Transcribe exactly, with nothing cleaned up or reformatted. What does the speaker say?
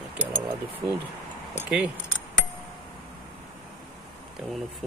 Aquela lá do fundo, ok? Então no fundo.